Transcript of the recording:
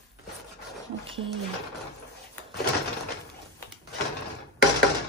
โอเค